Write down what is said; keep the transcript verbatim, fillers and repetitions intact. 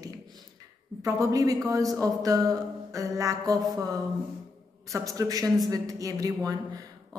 Probably because of the uh, lack of um, subscriptions with everyone.